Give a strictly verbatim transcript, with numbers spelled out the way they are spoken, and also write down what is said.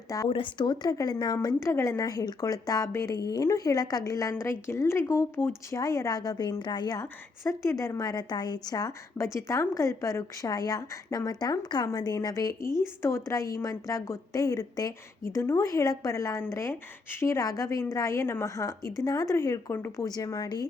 ಅವರ ಸ್ತೋತ್ರಗಳನ್ನು, ಮಂತ್ರಗಳನ್ನು ಹೇಳ್ಕೊಳ್ತಾ, ಬೇರೆ ಏನು ಹೇಳೋಕ್ಕಾಗಲಿಲ್ಲ ಅಂದರೆ ಎಲ್ರಿಗೂ ಪೂಜ್ಯಾಯ ರಾಘವೇಂದ್ರಾಯ ಸತ್ಯಧರ್ಮ ರಥಾಯ ಚ ಭಜತಾಂ ಕಲ್ಪವೃಕ್ಷಾಯ ನಮತಾಂ ಕಾಮಧೇನವೇ, ಈ ಸ್ತೋತ್ರ, ಈ ಮಂತ್ರ ಗೊತ್ತೇ ಇರುತ್ತೆ. ಇದನ್ನೂ ಹೇಳಕ್ಕೆ ಬರಲ್ಲ ಅಂದರೆ ಶ್ರೀ ರಾಘವೇಂದ್ರಾಯ ನಮಃ ಇದನ್ನಾದರೂ ಹೇಳ್ಕೊಂಡು ಪೂಜೆ ಮಾಡಿ.